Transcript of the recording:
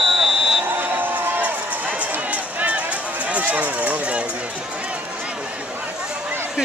I'm just learning to run the ball again.